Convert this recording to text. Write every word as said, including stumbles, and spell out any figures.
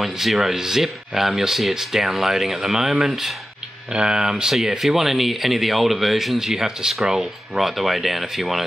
Zero zip. Um, you'll see it's downloading at the moment. Um, so yeah, if you want any, any of the older versions, you have to scroll right the way down if you want.